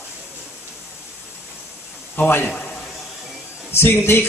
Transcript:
ເພາະວ່າຫຍັງ? ສິ່ງທີ່